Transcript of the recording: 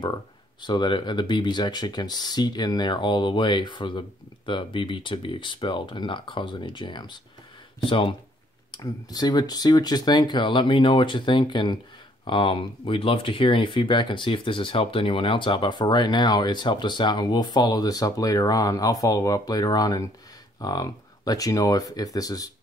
So that the BBs actually can seat in there all the way for the BB to be expelled and not cause any jams. So see what you think. Let me know what you think, and we'd love to hear any feedback and see if this has helped anyone else out. But for right now, it's helped us out, and we'll follow this up later on. I'll follow up later on and let you know if this has